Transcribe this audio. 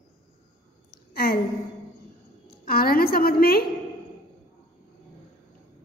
L. आ रहा है ना समझ में?